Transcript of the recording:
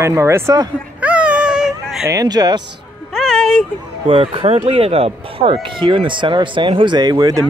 And Marissa. Hi. And Jess. Hi. We're currently at a park here in the center of San Jose where the